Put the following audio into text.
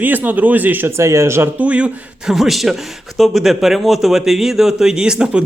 Звісно, друзі, що це я жартую, тому що хто буде перемотувати відео, той дійсно.